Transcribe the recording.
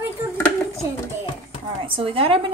All right, so we got our banana.